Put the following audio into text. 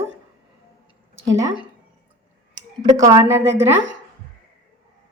ఇలా ఇప్పుడు కార్నర్ దగ్గర.